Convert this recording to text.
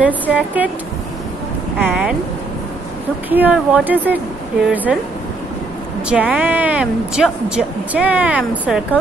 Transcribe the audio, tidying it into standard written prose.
This jacket. And look here, what is it? Here's an jam, J, J, jam. Circle.